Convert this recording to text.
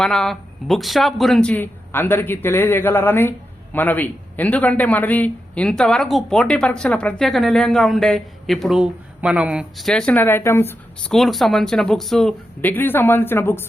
మన book shop గురించి అందరికీ తెలియజేయగలరని మనవి. ఎందుకంటే మనది ఇంతవరకు పోటీ పరీక్షల ప్రత్యేక నిలయంగా ఉండే, ఇప్పుడు మనం స్టేషనరీ ఐటమ్స్, స్కూల్కి సంబంధించిన బుక్స్, డిగ్రీకి సంబంధించిన బుక్స్.